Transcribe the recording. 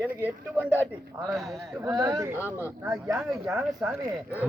எனக்கு 8 பொண்டாட்டி. ஆனா 8 பொண்டாட்டி. ஆமா. நான் ஏங்க சாமி.